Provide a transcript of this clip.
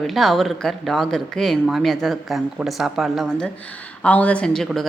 வீட்டில் அவர் இருக்கார், டாக் இருக்குது. எங்கள் மாமியார் தான் இருக்காங்க கூட. சாப்பாடெலாம் வந்து அவங்க தான் செஞ்சு கொடுக்குறாங்க.